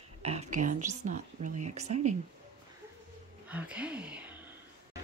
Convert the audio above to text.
Afghan, just not really exciting. Okay.